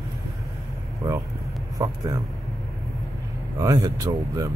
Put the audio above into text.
Well, fuck them. I had told them